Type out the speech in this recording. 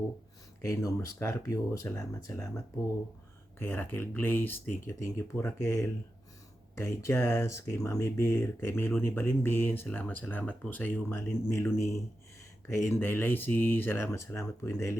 Kay Nomer Scarpio, salamat, salamat po. Kay Raquel Glaze, thank you, thank you po, Raquel. Kay Jazz, kay Mami Beer, kay Melanie Balimbin, salamat, salamat po sa iyo, Melanie. Kay Inday Lacey, salamat, salamat po, Inday.